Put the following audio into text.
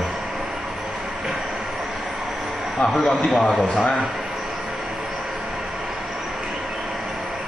Ah, poi continua la cosa, eh.